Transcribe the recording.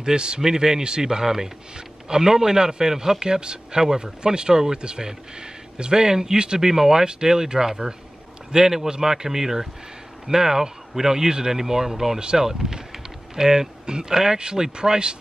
This minivan you see behind me. I'm normally not a fan of hubcaps. However, funny story with this van. This van used to be my wife's daily driver. Then it was my commuter. Now we don't use it anymore and we're going to sell it. And I actually priced